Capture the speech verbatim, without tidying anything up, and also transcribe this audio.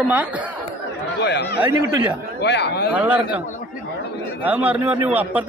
അതിന് കിട്ടില്ല, വെള്ളം ഇറക്കാം. അത് മറിഞ്ഞു മറിഞ്ഞു അപ്പുറത്തെ.